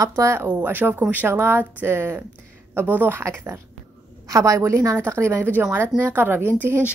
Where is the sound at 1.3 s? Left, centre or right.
Right.